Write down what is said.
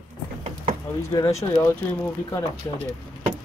Now he's going to show you how to remove the connector there.